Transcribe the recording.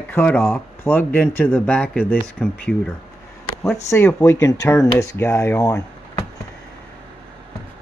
Cut off, plugged into the back of this computer. Let's see if we can turn this guy on.